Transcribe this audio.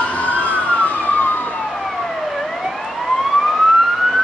(no speech)